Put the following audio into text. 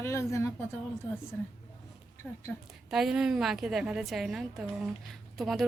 ভালো লাগছে না, কথা বলতে পারছে না। টাটা। তাই জন্য আমি মাকে দেখাতে চাই না। তো তোমাদের।